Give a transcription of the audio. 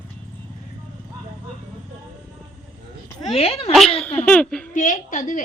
ಏನು ಮಾಡಲ್ಲ, ತೇಗ್ ಅದುವೆ.